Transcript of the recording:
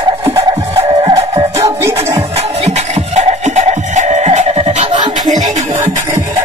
जो बीत गया, अब हम खेलेंगे।